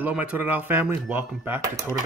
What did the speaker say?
Hello, my Totodile family, and welcome back to Totodile.